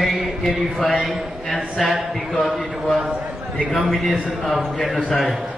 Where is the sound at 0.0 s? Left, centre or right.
Centre.